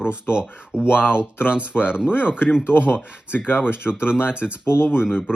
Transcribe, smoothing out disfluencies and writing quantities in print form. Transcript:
Просто вау трансфер. Ну і окрім того, цікаво, що 13,5.